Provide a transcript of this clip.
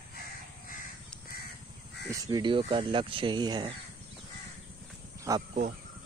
इस वीडियो का लक्ष्य ही है आपको।